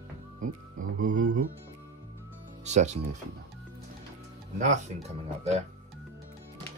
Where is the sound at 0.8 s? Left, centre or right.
Right.